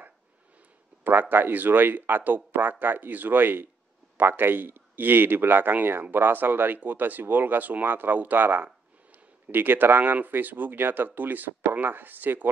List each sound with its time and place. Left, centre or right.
1.3 s a man's voice: right